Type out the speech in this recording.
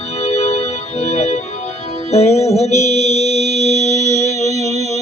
હે હરી.